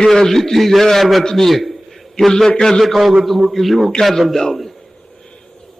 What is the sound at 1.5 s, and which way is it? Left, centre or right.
Speech, centre.